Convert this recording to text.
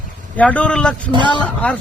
2.5 ಲಕ್ಷ ಮ್ಯಾಲ.